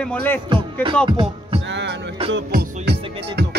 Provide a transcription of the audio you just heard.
Molesto, qué topo. Nah, no es topo, soy ese que te tocó.